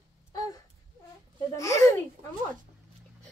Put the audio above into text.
بده نکنی، اماد.